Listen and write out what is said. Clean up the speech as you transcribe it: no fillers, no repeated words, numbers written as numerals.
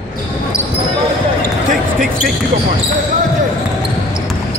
Kicks, you go point.